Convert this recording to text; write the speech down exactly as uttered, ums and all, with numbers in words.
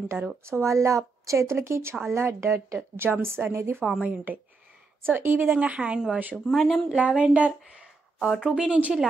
ఉంటారు. సో వాళ్ళ చేతులకి చాలా డర్ట్, జర్మ్స్ అనేది ఫామ్ అయి ఉంటాయి. సో ఈ విధంగా హ్యాండ్ వాష్ మనం లావెండర్ ట్రూబీ నుంచి.